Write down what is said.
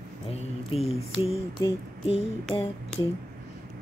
A, B, C, D, E, F, G.